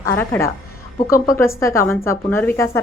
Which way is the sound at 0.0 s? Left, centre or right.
Centre.